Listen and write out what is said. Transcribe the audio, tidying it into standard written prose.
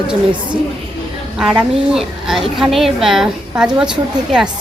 জন্য এসেছি। আর আমি এখানে 5 বছর থেকে আসছি।